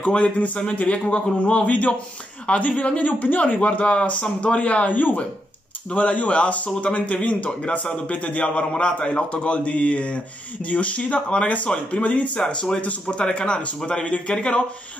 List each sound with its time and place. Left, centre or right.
0.0 s a man's voice: left
5.9 s a man's voice: left